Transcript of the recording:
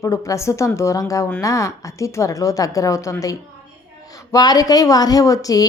ఇప్పుడు ప్రస్తుతం దూరంగా ఉన్నా అతి త్వరలో దగ్గరవుతుంది. వారికై వారే వచ్చి.